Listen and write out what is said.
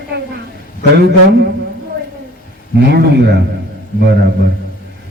કયું ગામ? મૂળ ડુંગરા. બરાબર.